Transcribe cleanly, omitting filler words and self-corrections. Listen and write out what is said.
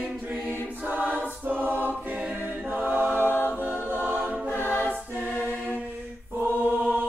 Dreams unspoken of the long past day.